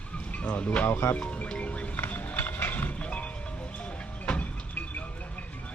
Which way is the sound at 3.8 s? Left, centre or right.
Left.